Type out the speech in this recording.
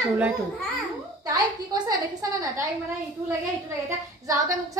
ওলাইতো। তাই কি কৈছে দেখিছানে নাই? তাইক মানে ইটো লাগে, ইটো লাগে। এতিয়া যাওঁতে মোক।